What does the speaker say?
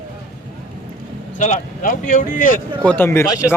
चला, गावठी एवढी. कोथंबीर.